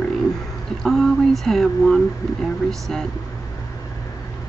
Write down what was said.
They always have one in every set.